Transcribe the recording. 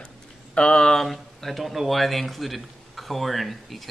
I don't know why they included corn,